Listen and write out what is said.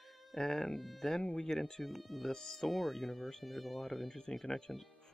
And then we get into the Thor universe, and there's a lot of interesting connections.